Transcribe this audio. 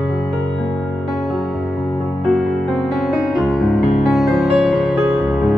(no speech)